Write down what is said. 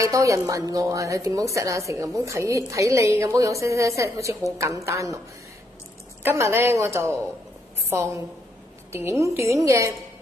多人問我啊，點樣 set 啊，成日咁睇睇你咁樣樣 set set set，好似好簡單咯。今日咧我就放短短嘅。